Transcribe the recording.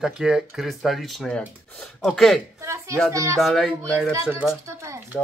Takie krystaliczne jakby. Okej, jadę dalej, najlepsze dwa. Kto to jest?